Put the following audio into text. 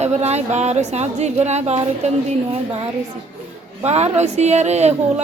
এবার আমি বার হয়েছি, আর জি করে আমি বার হইতাম দিন হয় বার হয়েছি, বার হয়েছি। আরে হোলা।